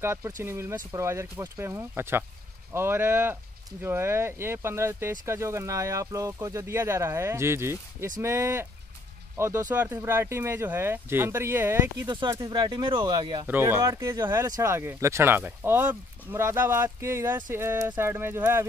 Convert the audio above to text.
कातपुर चीनी मिल में सुपरवाइजर की पोस्ट पे हूँ। अच्छा। और जो है ये 15-23 का जो गन्ना है आप लोगों को जो दिया जा रहा है, जी जी, इसमें और 238 वैरायटी में जो है अंतर ये है कि 238 वैरायटी में रोग आ गया, रोग के जो है लक्षण आ गए, लक्षण आ गए। और मुरादाबाद के इधर साइड में जो है अभी।